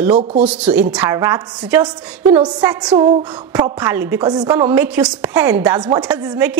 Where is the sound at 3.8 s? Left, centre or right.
Centre.